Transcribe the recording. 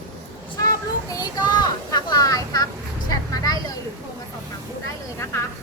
ชอบลูกนี้ก็ทักไลน์ทักแชทมาได้เลยหรือโทรมาสอบถามดูได้เลยนะคะ